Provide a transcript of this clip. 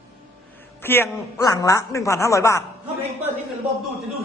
เพียงหลังละ 1,500 บาท ถ้าเพลงเปิดนี่คือระบบดูดจะดูด